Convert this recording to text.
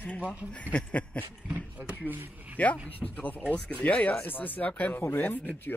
Zumachen. Türen Ja? nicht drauf ausgelegt. Ja, es ist ja kein Problem.